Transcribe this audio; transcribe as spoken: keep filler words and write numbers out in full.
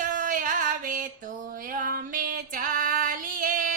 આવે તો અમે ચાલીએ.